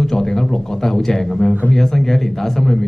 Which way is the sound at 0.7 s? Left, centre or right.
Centre.